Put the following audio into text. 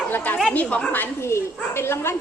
แล้วก็สิมีของขวัญที่เป็นรางวัล